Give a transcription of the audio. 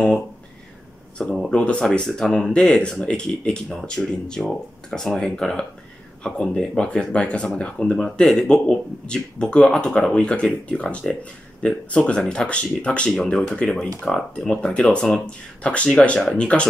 そのロードサービス頼んで、で、その駅の駐輪場とかその辺から運んで、バイク屋さんまで運んでもらって、で、僕は後から追いかけるっていう感じで、で、即座にタクシー呼んで追いかければいいかって思ったんだけど、そのタクシー会社2カ所。